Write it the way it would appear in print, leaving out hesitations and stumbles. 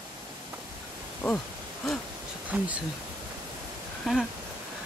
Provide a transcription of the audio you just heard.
저 분수.